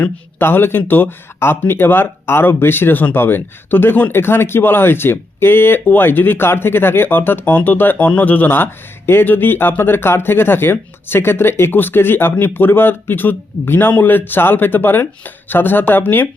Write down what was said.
তাহলে কিন্তু আপনি এবার আরও বেশি রেশন পাবেন। তো দেখুন, এখানে কি বলা হয়েছে, AAY যদি কার্ড থেকে থাকে, অর্থাৎ অন্ত্যোদয় অন্ন যোজনা এ যদি আপনাদের কার্ড থেকে থাকে, সেক্ষেত্রে 21 কেজি আপনি পরিবার পিছু বিনামূল্যে চাল পেতে পারেন। সাথে সাথে আপনি